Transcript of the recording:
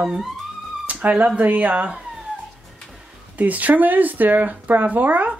I love the these trimmers. They're Bravura.